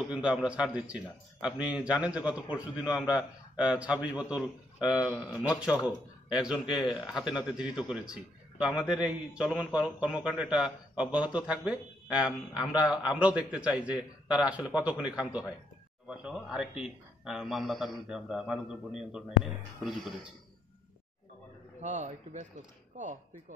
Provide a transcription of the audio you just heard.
কিন্তু আমরা ছাড় দিচ্ছি না। আপনি জানেন যে গত পরশুদিনও আমরা 26 বোতল মদসহ একজনকে হাতে নাতে ধৃত করেছি। তো আমাদের এই চলমান কর্মকাণ্ড এটা অব্যাহত থাকবে। আমরাও দেখতে চাই যে তারা আসলে কতক্ষণে ক্ষান্ত হয়। সহ আরেকটি মামলা তার বিরুদ্ধে আমরা মাদকদ্রব্য নিয়ন্ত্রণ আইনে রুজু করেছি। হ্যাঁ, একটু ব্যস্ত। ক তুই ক।